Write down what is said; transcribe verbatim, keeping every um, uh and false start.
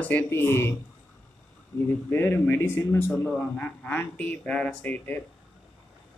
சேர்த்தி இது பேர் மெடிசின்னு சொல்லுவாங்க, ஆன்டி பேரசைட்டு.